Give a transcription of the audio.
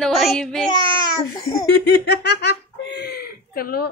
Nawahibi. Kalo.